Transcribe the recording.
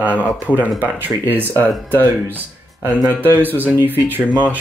I'll pull down the battery, is Doze. And now Doze was a new feature in